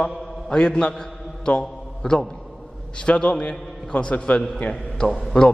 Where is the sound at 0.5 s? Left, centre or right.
Centre.